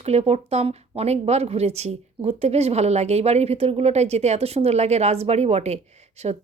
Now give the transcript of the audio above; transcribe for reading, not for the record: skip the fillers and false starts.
স্কুলে পড়তাম, অনেকবার ঘুরেছি, ঘুরতে বেশ ভালো লাগে। এই বাড়ির ভিতরগুলোটায় যেতে এত সুন্দর লাগে, রাজবাড়ি বটে সত্যি।